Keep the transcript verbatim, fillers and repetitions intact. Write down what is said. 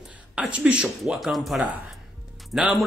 Archbishop wa Kampala.